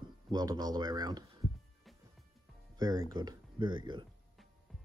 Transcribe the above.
Welded all the way around. Very good, very good.